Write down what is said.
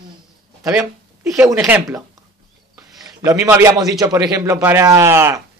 ¿Está bien? Dije un ejemplo. Lo mismo habíamos dicho, por ejemplo, para.